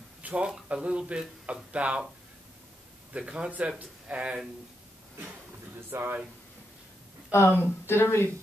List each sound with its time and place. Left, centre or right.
0.2 s a sound: centre
0.7 s speech: centre
3.1 s speech: centre
5.9 s speech: right
7.2 s speech: left